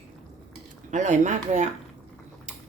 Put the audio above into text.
อร่อยมากเลยอะ